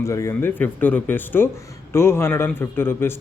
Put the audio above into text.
జరిగింది. ₹50 to ₹250.